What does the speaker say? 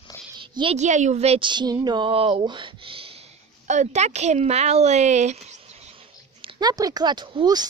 Jedia ju väčšinou také malé, napríklad husy.